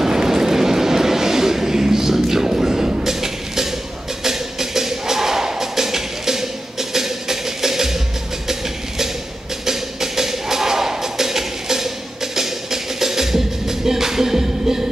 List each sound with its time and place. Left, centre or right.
0.0 s vehicle: centre
4.2 s music: centre